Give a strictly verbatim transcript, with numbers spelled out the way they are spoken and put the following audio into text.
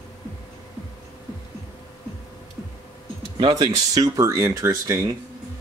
Nothing super interesting.